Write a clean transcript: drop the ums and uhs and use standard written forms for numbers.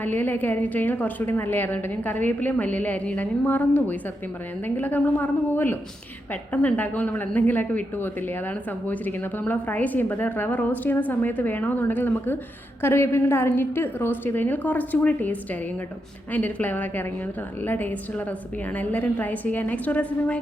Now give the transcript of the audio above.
മല്ലിയിലൊക്കെ അരിഞ്ഞിട്ട് കഴിഞ്ഞാൽ കുറച്ചുകൂടി നല്ലതായിരുന്നു കേട്ടോ. ഞാൻ കറിവേപ്പിലയും മല്ലിയില അരിഞ്ഞിടാൻ ഞാൻ മറന്നുപോയി സത്യം പറഞ്ഞാൽ. എന്തെങ്കിലുമൊക്കെ നമ്മൾ മറന്നു പോകുമല്ലോ, പെട്ടെന്ന് ഉണ്ടാക്കുമ്പോൾ നമ്മൾ എന്തെങ്കിലുമൊക്കെ വിട്ടുപോകത്തില്ലേ, അതാണ് സംഭവിച്ചിരിക്കുന്നത്. അപ്പോൾ നമ്മൾ ഫ്രൈ ചെയ്യുമ്പോൾ അത് റവ റോസ്റ്റ് ചെയ്യുന്ന സമയത്ത് വേണമെന്നുണ്ടെങ്കിൽ നമുക്ക് കറിവേപ്പിലും കൂടെ അരിഞ്ഞിട്ട് റോസ്റ്റ് ചെയ്ത് കഴിഞ്ഞാൽ കുറച്ചുകൂടി ടേസ്റ്റ് ആയിരിക്കും കേട്ടോ. അതിന്റെ ഒരു ഫ്ലേവറൊക്കെ ഇറങ്ങി വന്നിട്ട് നല്ല ടേസ്റ്റുള്ള റെസിപ്പിയാണ്. എല്ലാവരും ട്രൈ ചെയ്യുക. നെക്സ്റ്റ് റെസിപ്പിയുമായി.